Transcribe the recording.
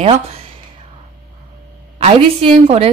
IDCM 거래.